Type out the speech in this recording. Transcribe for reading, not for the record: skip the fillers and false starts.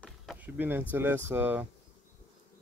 Și bineînțeles,